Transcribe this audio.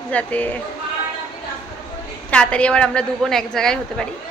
যাতে তাড়াতাড়ি আবার আমরা দু বোন এক জায়গায় হতে পারি।